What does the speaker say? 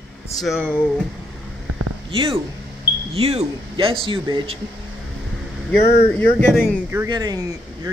So, you, yes, you bitch. You're getting.